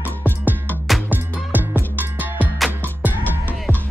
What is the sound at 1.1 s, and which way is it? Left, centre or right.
Music, right.